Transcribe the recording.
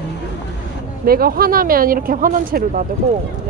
내가 화나면 이렇게 화난 채로 놔두고.